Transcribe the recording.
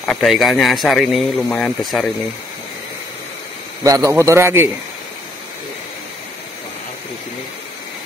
Ada ikan nyasar ini, lumayan besar ini. Mbak tok foto lagi. Wah, terus ini.